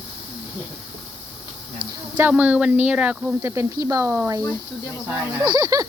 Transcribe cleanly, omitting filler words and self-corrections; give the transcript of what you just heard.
เจ้ามือวันนี้เราคงจะเป็นพี่บอย ไม่ใช่นะ